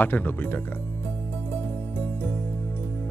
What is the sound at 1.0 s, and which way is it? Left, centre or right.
Music, left.